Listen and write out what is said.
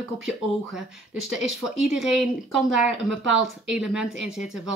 Op je ogen. Dus er is voor iedereen, kan daar een bepaald element in zitten.